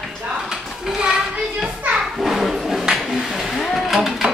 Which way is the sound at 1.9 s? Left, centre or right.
Centre.